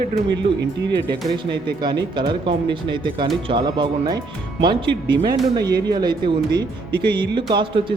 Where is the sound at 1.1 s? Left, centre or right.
Centre.